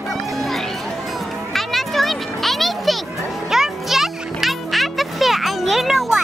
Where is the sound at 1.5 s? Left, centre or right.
Centre.